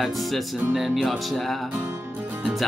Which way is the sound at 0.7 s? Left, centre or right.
Centre.